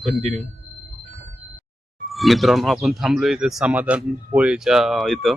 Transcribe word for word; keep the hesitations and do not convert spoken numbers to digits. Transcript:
Continue. मित्रांनो, आपण थांबलो इथे समाधान पोळीच्या इथं.